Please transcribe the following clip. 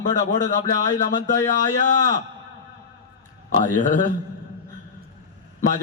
बडा बोडत आपल्या आईला म्हणतोय, आया आय. माझ्या.